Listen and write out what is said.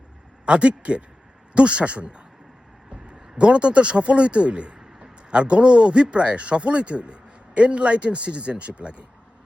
আধিক্যের দুঃশাসন না। গণতন্ত্র সফল হইতে হইলে আর গণ অভিপ্রায় সফল হইতে হইলে এনলাইটেন্ড সিটিজেনশিপ লাগে।